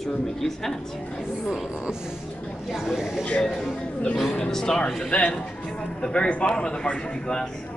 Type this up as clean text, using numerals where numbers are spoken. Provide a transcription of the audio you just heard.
Through Mickey's hat. The moon and the stars. And then the very bottom of the martini glass.